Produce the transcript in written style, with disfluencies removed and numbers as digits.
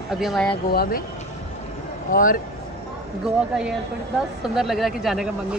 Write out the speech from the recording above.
अभी हम आए हैं गोवा में और गोवा का ये एयरपोर्ट इतना सुंदर लग रहा है कि जाने का मन नहीं।